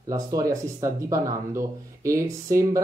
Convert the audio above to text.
La storia si sta dipanando e sembra